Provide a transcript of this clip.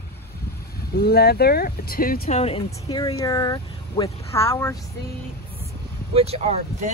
Leather two-tone interior with power seats, which are